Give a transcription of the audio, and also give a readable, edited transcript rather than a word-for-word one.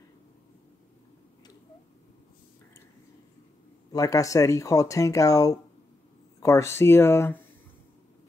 Like I said, he called Tank out, Garcia.